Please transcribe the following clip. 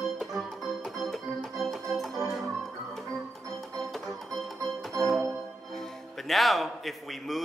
But now, if we move